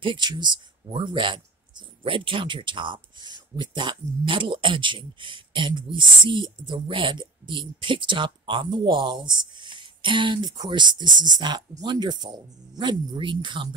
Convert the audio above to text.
Pictures were red, red countertop with that metal edging, and we see the red being picked up on the walls. And of course, this is that wonderful red and green combination.